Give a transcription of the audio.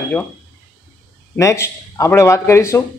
રાખજો. નેક્સ્ટ આપણે વાત કરીશું.